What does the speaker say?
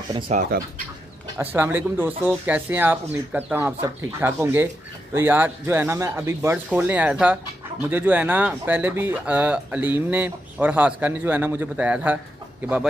अपने साथ। अब अस्सलाम वालेकुम दोस्तों, कैसे हैं आप? उम्मीद करता हूँ आप सब ठीक ठाक होंगे। तो यार जो है ना, मैं अभी बर्ड्स खोलने आया था। मुझे जो है ना पहले भी अलीम ने और हास्का ने जो है ना मुझे बताया था कि बाबा।